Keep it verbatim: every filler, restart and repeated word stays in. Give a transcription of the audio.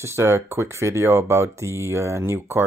Just a quick video about the uh, new car.